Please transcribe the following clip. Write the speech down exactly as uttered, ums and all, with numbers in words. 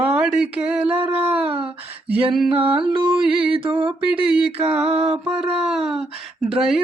వాడికేలరా, ఎన్నాళ్ళు ఈ దోపిడీ కాపరా. డ్రై.